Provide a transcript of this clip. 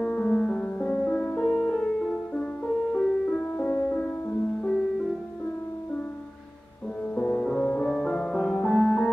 (no speech)